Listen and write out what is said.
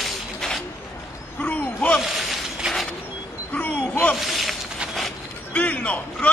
Кругом! Кругом! Вільно!